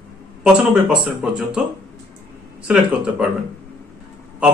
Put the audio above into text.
95% পর্যন্ত সিলেক্ট করতে পারবেন।